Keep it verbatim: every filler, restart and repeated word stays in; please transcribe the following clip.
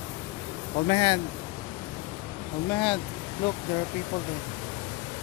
Hold my hand. Hold my hand. Look, there are people there.